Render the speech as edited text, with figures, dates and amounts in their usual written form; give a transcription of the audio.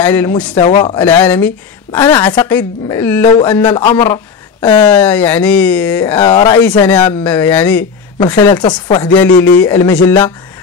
على المستوى العالمي. أنا أعتقد لو أن الأمر يعني رأيت أنا يعني من خلال تصفح ديالي للمجلة.